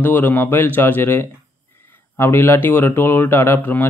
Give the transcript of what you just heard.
ஒரு mobile charger, அப்படி இல்லாட்டி ஒரு 12 வோல்ட் அடாப்டர் மாதிரி.